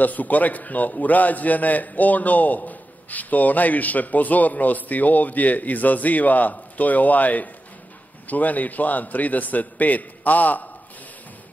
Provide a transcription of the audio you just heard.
Da su korektno urađene. Ono što najviše pozornosti ovdje izaziva, to je ovaj čuveni član 35a.